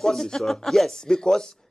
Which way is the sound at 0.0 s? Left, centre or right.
Centre.